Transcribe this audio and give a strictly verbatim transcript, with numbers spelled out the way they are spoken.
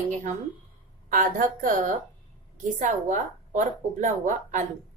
हम आधा कप घिसा हुआ और उबला हुआ आलू।